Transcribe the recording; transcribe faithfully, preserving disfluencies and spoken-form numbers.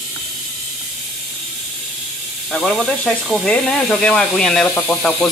Agora eu vou deixar escorrer, né? Eu joguei uma aguinha nela pra cortar o cozido.